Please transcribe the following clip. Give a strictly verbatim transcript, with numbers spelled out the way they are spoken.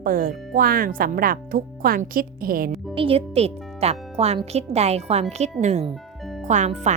เปิดกว้างสำหรับทุกความคิดเห็น ไม่ยึดติดกับความคิดใดความคิดหนึ่ง ความฝัน